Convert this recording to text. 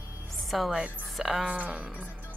So let's